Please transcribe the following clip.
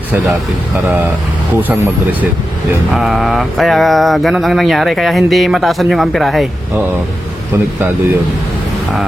Sa dati para kusang mag-reset. Yan. Kaya ganun ang nangyari. Kaya hindi mataasan yung amperahe. Oo, konektado yun.